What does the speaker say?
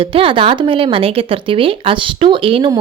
ಅದಾದ್ಮೇಲೆ ಮನೆಗೆ ತರ್ತೀವಿ. ಅಷ್ಟು ಏನು.